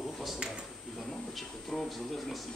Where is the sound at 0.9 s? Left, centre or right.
Centre.